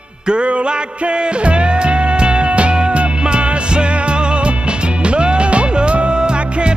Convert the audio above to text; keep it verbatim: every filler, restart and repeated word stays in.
Girl, I can't help myself. No, no, I can't.